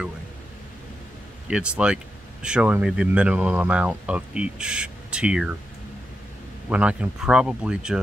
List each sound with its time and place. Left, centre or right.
1.5 s speech: centre
6.7 s speech: centre